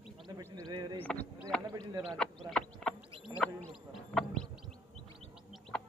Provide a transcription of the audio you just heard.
అన్న పెట్టింది రే రే రే అన్న పెట్టింది రా. అన్న పెట్టింది.